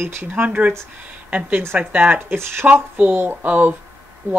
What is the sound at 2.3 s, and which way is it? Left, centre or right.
Speech, right.